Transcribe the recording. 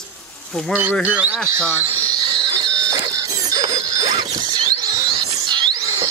From where we were here last time.